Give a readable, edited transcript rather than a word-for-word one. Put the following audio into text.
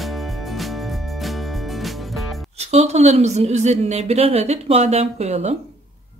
Çikolatalarımızın üzerine birer adet badem koyalım.